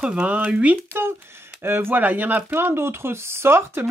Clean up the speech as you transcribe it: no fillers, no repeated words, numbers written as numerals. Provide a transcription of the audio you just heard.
Voilà, il y en a plein d'autres sortes.